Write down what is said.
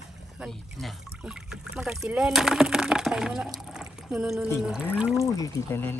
มัน นี่น่ะ มันก็สิแล่นไปหมดละ นู่นๆๆๆ โอ้ย พี่แล่น